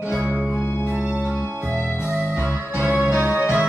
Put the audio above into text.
(no speech)